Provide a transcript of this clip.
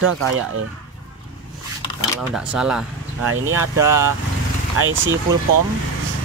Kayak kalau enggak salah. Nah, ini ada IC full pump.